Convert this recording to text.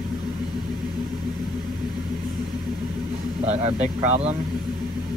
But our big problem